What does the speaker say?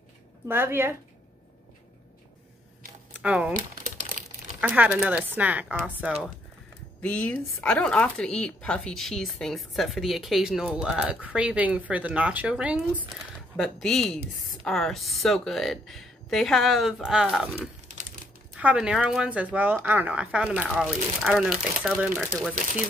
Love ya. Oh, I had another snack also. These, I don't often eat puffy cheese things except for the occasional craving for the nacho rings, but these are so good. They have habanero ones as well. I don't know. I found them at Ollie's. I don't know if they sell them or if it was a seasonal.